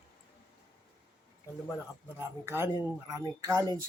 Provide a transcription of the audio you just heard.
Alam mo, maraming kanin, maraming kanin.